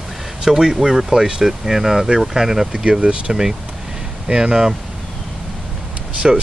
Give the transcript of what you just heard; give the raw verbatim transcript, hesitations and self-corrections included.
So we, we replaced it, and uh, they were kind enough to give this to me. And um, so.